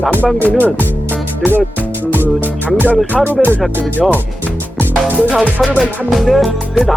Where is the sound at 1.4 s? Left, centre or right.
Right.